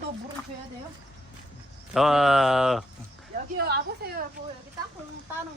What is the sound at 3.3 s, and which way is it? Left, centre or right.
Speech, right.